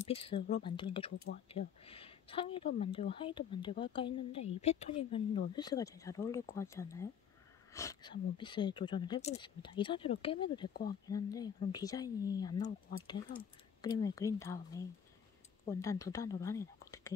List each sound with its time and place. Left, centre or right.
0.0 s speech: centre
10.7 s speech: left
11.1 s speech: centre